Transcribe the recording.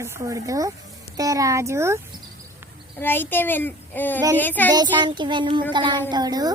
కూడదు. రాజు. రైతే దేశానికి వెన్నుముకలాంటోడు.